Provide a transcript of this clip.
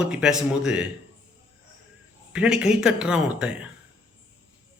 பற்றி பேசும்போது பின்னாடி கை தட்டுறான் ஒருத்தன்.